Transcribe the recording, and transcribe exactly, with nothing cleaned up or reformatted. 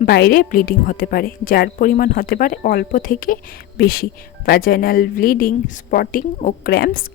বাইরে ব্লিডিং হতে পারে, যার পরিমাণ হতে পারে অল্প থেকে বেশি। Vaginal bleeding, spotting ও ক্র্যাম্পস।